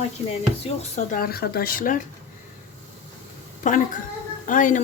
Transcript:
Makineniz yoksa da arkadaşlar panik aynı.